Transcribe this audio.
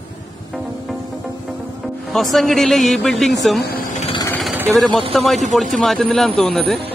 ഹൊസങ്കടിയിലെ ഈ ബിൽഡിങ്സും ഇവര് മൊത്തമായിട്ട് പൊളിച്ചു മാറ്റുന്നില്ലാന്ന് തോന്നുന്നത്.